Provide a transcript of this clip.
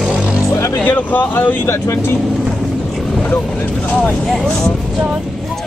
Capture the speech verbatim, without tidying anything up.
I mean, yellow car, I owe you like twenty. I don't. Oh, yes. John.